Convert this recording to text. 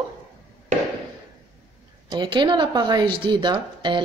هي كاينه l'appareil جديدة.